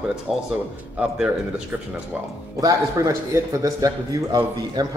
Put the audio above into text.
But it's also up there in the description as well. Well, that is pretty much it for this deck review of the